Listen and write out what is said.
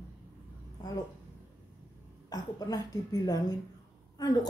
Kalau aku pernah dibilangin, anduk.